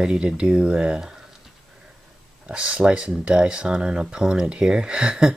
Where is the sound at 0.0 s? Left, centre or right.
Centre.